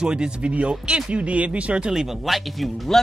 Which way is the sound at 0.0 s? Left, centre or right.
Right.